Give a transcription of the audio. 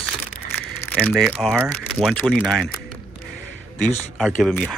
And they are $129. These are giving me